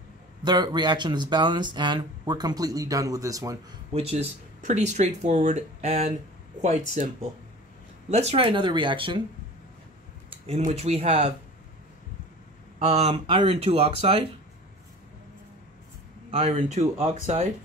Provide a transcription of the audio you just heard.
The reaction is balanced and we're completely done with this one, which is pretty straightforward and quite simple. Let's try another reaction in which we have iron 2 oxide. Iron 2 oxide.